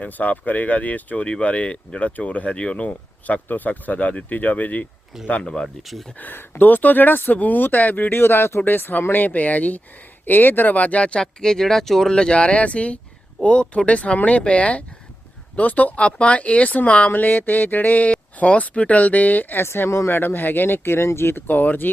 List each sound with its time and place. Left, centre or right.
0.0 s speech: left
5.4 s speech: centre
5.8 s speech: centre
6.1 s speech: left
8.1 s speech: left
8.6 s speech: left
10.8 s speech: left; by 12.1 s centre
12.1 s speech: centre; by 19.6 s left
19.6 s speech: left
20.1 s speech: left